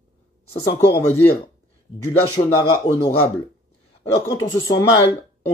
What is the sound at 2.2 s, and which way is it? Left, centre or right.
Speech, centre.